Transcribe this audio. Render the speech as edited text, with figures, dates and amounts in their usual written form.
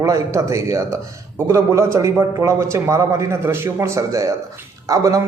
ટોળા એકઠા થઈ ગયા હતા. ઉગ્ર બોલાચાલી બાદ ટોળા વચ્ચે મારામારીના દ્રશ્યો પણ સર્જાયા હતા. આ બનાવની